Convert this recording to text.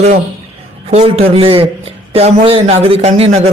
फोल ठरले. त्यामुळे नागरिकांनी नगर.